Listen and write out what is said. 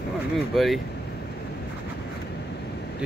Come on, move, buddy.